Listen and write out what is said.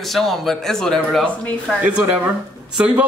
Show them, but it's whatever though. It's me first. It's whatever. So we both.